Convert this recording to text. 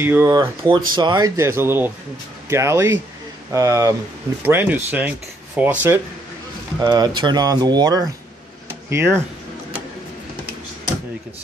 Your port side, there's a little galley, brand new sink, faucet. Turn on the water here. You can